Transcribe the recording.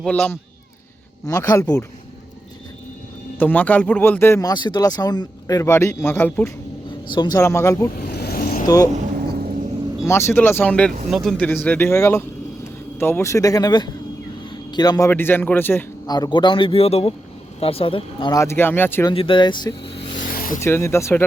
বললাম মাখালপুর। তো মাখালপুর বলতে মা শীতলা সাউন্ডের বাড়ি মাখালপুর, সোমসারা মাখালপুর। তো মা শীতলা সাউন্ডের নতুন 30 রেডি হয়ে গেল। তো অবশ্যই দেখে নেবে কীরমভাবে ডিজাইন করেছে, আর গোডাউন রিভিউ দেবো তার সাথে। আর আজকে আমি আর চিরঞ্জিত দা এসেছি, তো চিরঞ্জিত দার সোয়েটার।